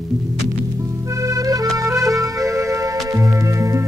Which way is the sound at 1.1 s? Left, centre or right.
Right.